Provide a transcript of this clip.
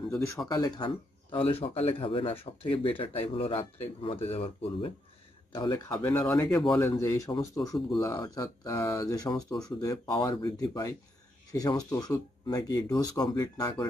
যদি সকালে খান তাহলে সকালে খাবেন, আর সব থেকে বেটার টাইম হলো রাত্রে ঘুমাতে যাওয়ার পূর্বে, তাহলে খাবেন। আর অনেকে বলেন যে এই সমস্ত ওষুধগুলা, অর্থাৎ যে সমস্ত ওষুধে পাওয়ার বৃদ্ধি পায় সেই সমস্ত ওষুধ নাকি ডোজ কমপ্লিট না করে।